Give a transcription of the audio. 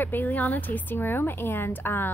Baileyana Tasting Room, and